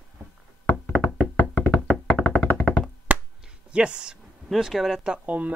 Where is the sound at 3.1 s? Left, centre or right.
Right.